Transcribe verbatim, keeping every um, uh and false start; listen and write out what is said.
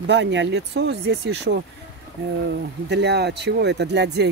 Баня, лицо. Здесь еще э, для чего это? Для денег.